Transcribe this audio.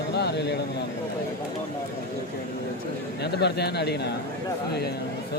6700 ఎంత పడతాయని అడిగినా.